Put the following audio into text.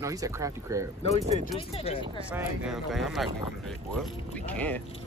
No, he said Crafty Crab. No, he said Juicy Crab. Same damn thing. I'm not going to that. Well, we can.